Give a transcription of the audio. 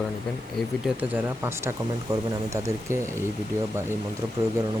নেবেন। এই ভিডিওতে যারা 5টা কমেন্ট করবেন আমি তাদেরকে এই ভিডিও বা এই মন্ত্র প্রয়োগের।